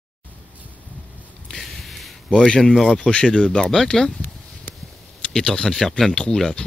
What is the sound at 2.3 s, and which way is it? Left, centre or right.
Speech, left.